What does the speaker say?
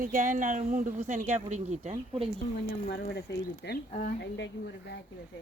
நான் 3 பூசணிக்காய் பிடுங்கிட்டேன். பிடுங்கி கொஞ்சம் மறுவடை செய்துட்டேன். இன்றைக்கும் ஒரு பேக்கில்.